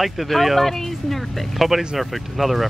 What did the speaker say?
Like the video. Pobody's Nerfect. Pobody's Nerfect, another reference.